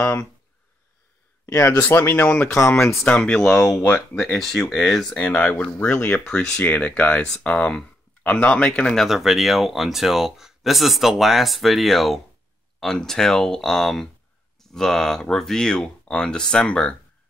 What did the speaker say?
Yeah, just let me know in the comments down below what the issue is, and I would really appreciate it, guys. I'm not making another video until, this is the last video until the review on December.